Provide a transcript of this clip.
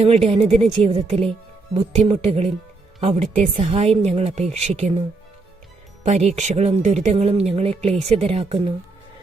ഞങ്ങളുടെ അനുദിന ജീവിതത്തിലെ ബുദ്ധിമുട്ടുകളിൽ അവിടുത്തെ സഹായം ഞങ്ങൾ അപേക്ഷിക്കുന്നു. പരീക്ഷകളും ദുരിതങ്ങളും ഞങ്ങളെ ക്ലേശിതരാക്കുന്നു.